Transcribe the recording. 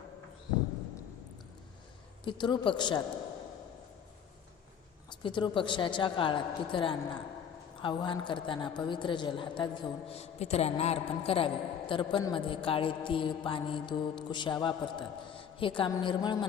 पितृपक्षाच्या काळात पितरांना आवाहन करताना पवित्र जल हातात घेऊन पितरांना अर्पण करावे. तर्पणमध्ये काळे तीळ, पाणी, दूध, कुशा वापरतात. हे काम निर्मळ.